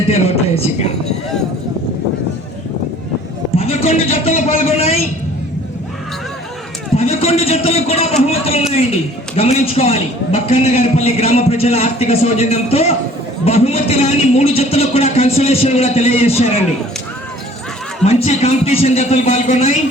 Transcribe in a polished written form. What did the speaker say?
రోడ్ల వేసిక 11 జతలు పాల్గొన్నాయి. 11 జతలు కూడా బహుమతులు ఉన్నాయండి, గమనించుకోవాలి. బక్కన్నగారిపల్లి గ్రామ ప్రజల ఆర్థిక సౌజన్యంతో బహుమతి రాని 3 జతలకు కూడా కన్సలేషన్ కూడా తెలియజేశారండి. మంచి కాంపిటీషన్ జతలు పాల్గొన్నాయి.